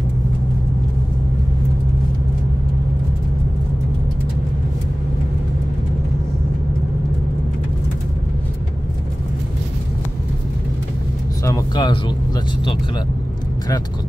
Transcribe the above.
Samo kažu da će to kratko.